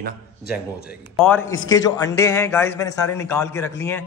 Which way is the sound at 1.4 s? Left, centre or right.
Left.